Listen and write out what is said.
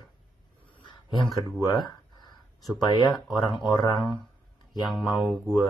Yang kedua, supaya orang-orang yang mau gue